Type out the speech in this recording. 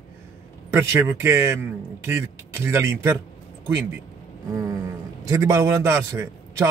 Perché gli dà l'Inter. Quindi, se Dybala vuole andarsene, ciao.